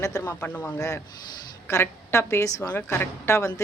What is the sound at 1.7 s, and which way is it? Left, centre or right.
A woman's voice, left.